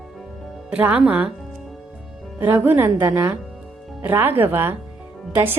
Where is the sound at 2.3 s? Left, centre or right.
Right.